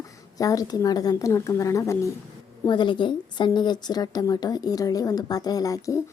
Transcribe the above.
ಯಾವ ರೀತಿ ಮಾಡೋದು ಅಂತ ನೋಡ್ಕೊಂಬರೋಣ ಬನ್ನಿ. ಮೊದಲಿಗೆ ಸಣ್ಣಗೆ ಹೆಚ್ಚಿರೋ ಟೊಮೆಟೊ, ಈರುಳ್ಳಿ ಒಂದು ಪಾತ್ರೆಯಲ್ಲಿ ಹಾಕಿ.